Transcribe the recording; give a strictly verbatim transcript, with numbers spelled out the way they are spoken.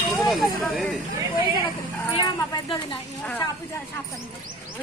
మా పెద్దది shop shop.